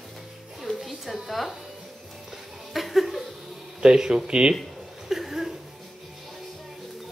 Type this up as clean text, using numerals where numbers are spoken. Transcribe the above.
Yuki, co to? Cześć, Yuki.